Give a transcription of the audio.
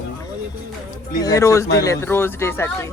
हे रोज दिलेत, rose day साठी.